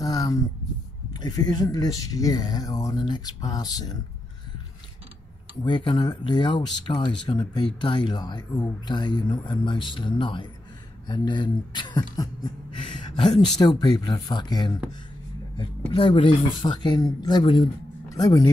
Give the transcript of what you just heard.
If it isn't this year or the next passing, the whole sky is going to be daylight all day and most of the night, and then and still people are fucking, they wouldn't even